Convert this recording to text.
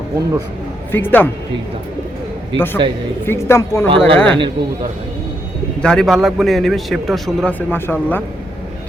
1500। Fix দাম? ঠিক দাম, বিগ দর্শক, সাইজ। ফিক্স দাম 1500 টাকা। হ্যাঁ। লাইনের কবুতর ভাই। যারই ভালো লাগবে নিয়ে নেবেন, শেপটাও সুন্দর আছে মাশাআল্লাহ।